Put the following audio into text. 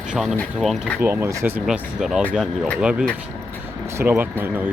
Şu anda mikrofon takılı olmadı. Sesim biraz sizlere az gelmiyor olabilir. Kusura bakmayın o.